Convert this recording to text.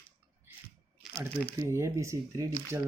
அடுத்து ABC 3 digital.